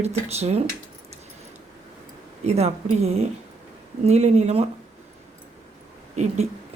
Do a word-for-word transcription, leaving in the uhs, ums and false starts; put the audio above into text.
எடுத்துட்டு இதை அப்படியே நீள நீளமாக இப்படி.